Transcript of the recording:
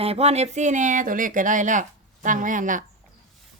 ให้พร FC แน่ตัวเลขก็ได้แล้ว ตั้งไว้หั่นละ